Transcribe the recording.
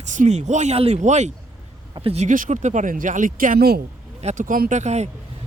Me why Ali, why? আপনি জিজ্ঞেস করতে পারেন যে আলী কেন এত কম টাকায়।